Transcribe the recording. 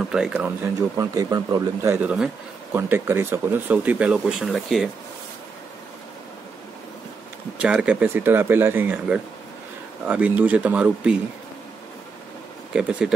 Try કરવાનું છે. જો પણ કંઈ પણ પ્રોબ્લેમ થાય તો તમે કોન્ટેક્ટ કરી શકો છો. સૌથી પહેલો ક્વેશ્ચન લખીએ. ચાર કેપેસિટર આપેલા છે અહીંયા આગળ. આ બિંદુ છે તમારું પી. કેપેસિટર.